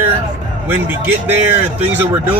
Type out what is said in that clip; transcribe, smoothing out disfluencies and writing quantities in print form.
When we get there and things that we're doing.